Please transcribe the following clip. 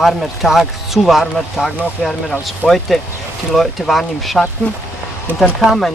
Warmer Tag, zu warmer Tag, noch wärmer als heute. Die Leute waren im Schatten und dann kam ein